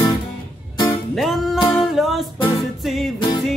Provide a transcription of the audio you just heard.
And then I lost positivity.